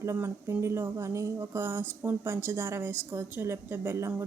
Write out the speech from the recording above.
మన పిండిలో కానీ ఒక స్పూన్ పంచదార వేసుకోవచ్చు, లేకపోతే బెల్లం కూడా.